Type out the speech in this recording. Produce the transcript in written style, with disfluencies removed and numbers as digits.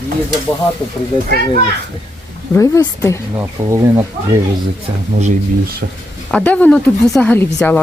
Її забагато, прийдеться вивезти. Вивезти? Да, половина вивезеться, може і більше. А де воно тут взагалі взяло?